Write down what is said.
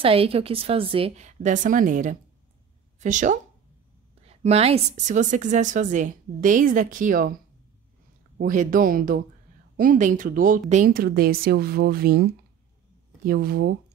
Aí que eu quis fazer dessa maneira. Fechou? Mas, se você quisesse fazer desde aqui, ó, o redondo, um dentro do outro, dentro desse eu vou vir e eu vou.